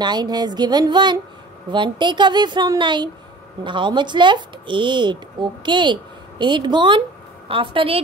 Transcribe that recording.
9 has given 1. 1 take away from 9. How much left? 8. Okay. 8 gone. After 8,